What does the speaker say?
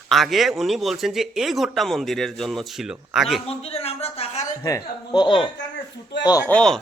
আগে উনি বলছেন যে এই ঘরটা মন্দিরের জন্য ছিল আগে। মন্দিরের আমরা তাকারে। হ্যাঁ, ও ও ও ও।